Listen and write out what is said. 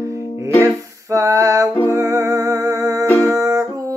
If I were